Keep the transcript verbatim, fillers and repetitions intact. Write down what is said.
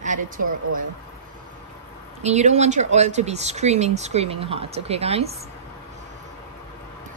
Add it to our oil. And you don't want your oil to be screaming, screaming hot, okay guys?